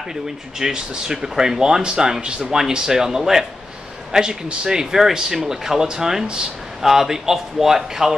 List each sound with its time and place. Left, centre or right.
0.1 s a man's voice: centre
6.8 s speech: centre